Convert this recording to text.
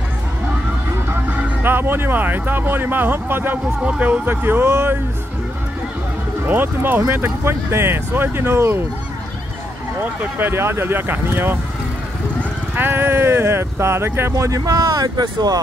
Tá bom demais, tá bom demais. Vamos fazer alguns conteúdos aqui hoje. Ontem o movimento aqui foi intenso, hoje de novo. Ontem foi feriado ali a carninha, ó. Eita, que é bom demais, pessoal.